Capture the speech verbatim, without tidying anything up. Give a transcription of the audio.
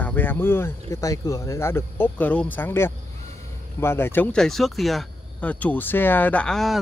Ve mưa, cái tay cửa đấy đã được ốp chrome sáng đẹp. Và để chống trầy xước thì chủ xe đã.